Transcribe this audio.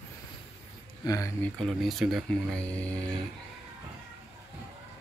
Nah, ini koloni sudah mulai.